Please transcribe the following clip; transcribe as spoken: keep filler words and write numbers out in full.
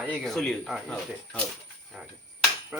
ಹೀಗೆ. ಸುಲಿಯುವುದು. ಹಾ, ಇಷ್ಟೇ. ಹೌದು. ಹಾಗೆ.